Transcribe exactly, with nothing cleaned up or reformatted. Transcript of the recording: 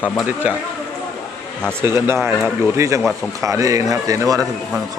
สามารถที่จะ หาซื้อกันได้นะครับ อยู่ที่จังหวัดสงขลานี่เองนะครับจะเห็นได้ว่าลักษณะของ